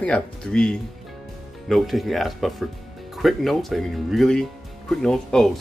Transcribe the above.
Think I have three note-taking apps, but for quick notes, I mean really quick notes. Oh,